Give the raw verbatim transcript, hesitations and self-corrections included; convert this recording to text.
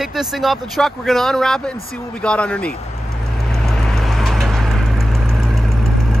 Take this thing off the truck, we're gonna unwrap it and see what we got underneath.